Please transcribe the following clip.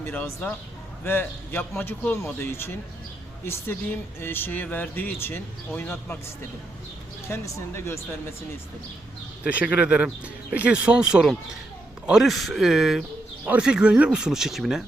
Biraz da ve yapmacık olmadığı için, istediğim şeyi verdiği için oynatmak istedim. Kendisinin de göstermesini istedim. Teşekkür ederim. Peki son sorum. Arif'e güveniyor musunuz çekimine?